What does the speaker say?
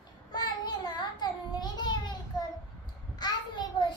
माझे नाव तन्वी देविलकर. आज मी गोष्ट.